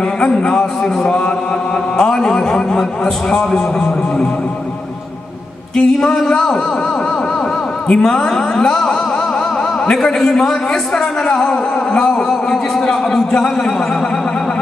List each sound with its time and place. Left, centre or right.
0.2 s a man's voice: centre
5.8 s a man's voice: centre
7.9 s a man's voice: centre